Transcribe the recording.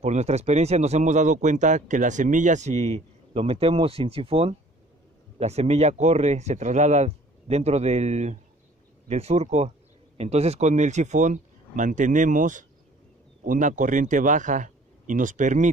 Por nuestra experiencia nos hemos dado cuenta que la semilla, si lo metemos sin sifón, la semilla corre, se traslada dentro del surco. Entonces con el sifón mantenemos una corriente baja y nos permite.